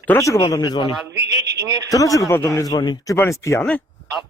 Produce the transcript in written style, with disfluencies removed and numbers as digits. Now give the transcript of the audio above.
To dlaczego pan do mnie dzwoni? Pana widzieć i nie chcę To dlaczego pan do mnie dzwoni? Czy pan jest pijany? A